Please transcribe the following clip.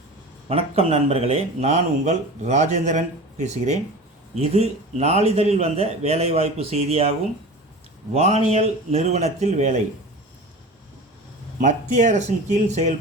வணக்கம் நண்பர்களே, நான் உங்கள் ராஜேந்திரன் பேசுகிறேன். இது நாளிதழில் வந்த வேலைவாய்ப்பு செய்தியாகும். வானியல் நிறுவனத்தில் வேலை. மத்திய அரசின் கீழ்.